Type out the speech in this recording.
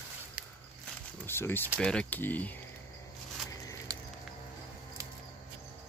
O seu espera aqui.